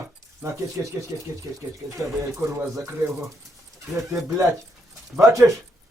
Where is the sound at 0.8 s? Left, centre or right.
Right.